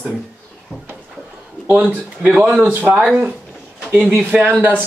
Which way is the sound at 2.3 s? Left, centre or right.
Centre.